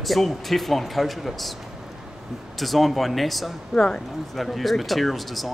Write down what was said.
It's all Teflon coated. It's designed by NASA. Right. You know, they've used materials design.